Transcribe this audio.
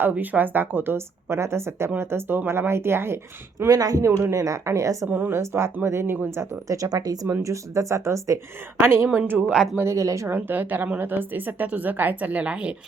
अविश्वास दाखवतोस? पण आता सत्या म्हणत असतो, मला माहिती आहे मी नाही निवडून येणार. आणि असं म्हणूनच तो आतमध्ये निघून जातो. त्याच्या पाठीच मंजूसुद्धा जात असते आणि मंजू आतमध्ये गेल्याच्यानंतर त्याला म्हणत असते, सत्या, तुझं काय चाललेलं आहे?